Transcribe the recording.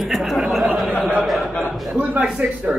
Who's my sixter?